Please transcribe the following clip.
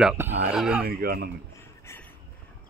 ആരെയൊന്നും എനിക്ക് കാണണമെന്നില്ല.